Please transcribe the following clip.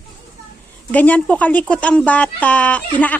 Ganyan po kalikot ang bata.